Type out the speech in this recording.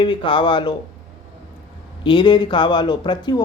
కావాలో, ఏదేది కావాలో ప్రతి.